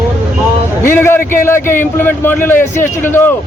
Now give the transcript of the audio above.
ಮೀನುಗಾರಿಕೆ ಇಲಾಖೆ ಇಂಪ್ಲಿಮೆಂಟ್ ಮಾಡಲಿಲ್ಲ SC STಗಳದು.